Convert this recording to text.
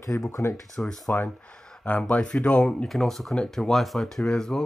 Cable connected, so it's fine. But if you don't, you can also connect to Wi-Fi to it as well.